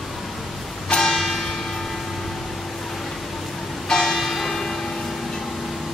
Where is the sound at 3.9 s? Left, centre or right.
Centre.